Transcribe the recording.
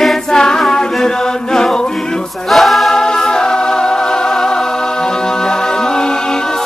I let her know? 'Cause I love her so, and I need her.